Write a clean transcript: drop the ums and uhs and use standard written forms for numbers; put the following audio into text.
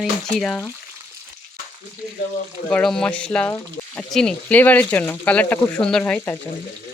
জিরা, গরম মশলা আর চিনি ফ্লেভারের জন্য, কালারটা খুব সুন্দর হয় তার জন্য।